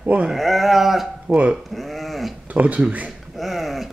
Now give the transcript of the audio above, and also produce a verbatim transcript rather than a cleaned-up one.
What? What? Talk to me.